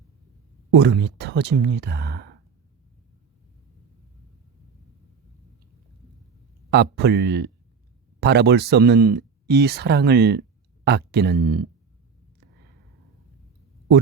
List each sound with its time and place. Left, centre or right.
0.7 s speech: right
6.7 s speech: right